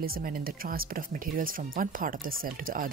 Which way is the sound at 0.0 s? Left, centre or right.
Right.